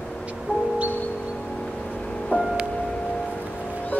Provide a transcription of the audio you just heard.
(no speech)